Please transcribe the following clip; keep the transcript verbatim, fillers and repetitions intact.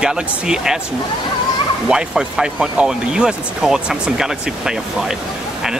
Galaxy S Wi-Fi five point oh. In the U S it's called Samsung Galaxy Player five. And